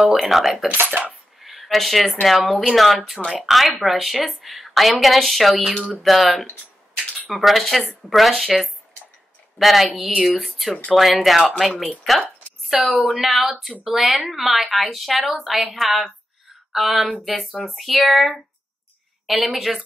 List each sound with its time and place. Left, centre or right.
0.0 s speech: centre
0.7 s speech: right
1.4 s a sound: centre
2.2 s speech: centre
12.7 s speech: centre